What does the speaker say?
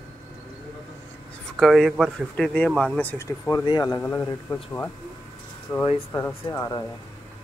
एक बार 50 दिए, बाद में 64 दिए, अलग अलग रेट कुछ हुआ। तो इस तरह से आ रहा है।